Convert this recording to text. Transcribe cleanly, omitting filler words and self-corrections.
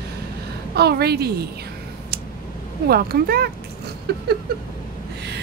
Alrighty, welcome back.